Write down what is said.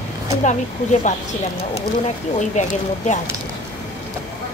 কিন্তু আমি খুঁজে পাচ্ছিলাম না, ওগুলো নাকি ওই ব্যাগের মধ্যে আছে।